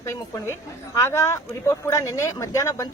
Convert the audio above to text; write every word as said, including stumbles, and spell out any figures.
ಕೈ ಮುಕ್ಕೊಂಡ್ವಿ. ಆಗ ರಿಪೋರ್ಟ್ ಕೂಡ ನಿನ್ನೆ ಮಧ್ಯಾಹ್ನ ಬಂತು.